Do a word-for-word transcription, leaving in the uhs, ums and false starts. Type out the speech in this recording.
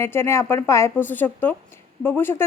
याच्याने आपण पाय पुसू शकतो. बघू शकता.